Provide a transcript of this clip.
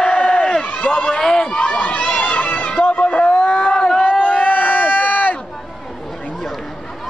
Go Boen! Go Boen!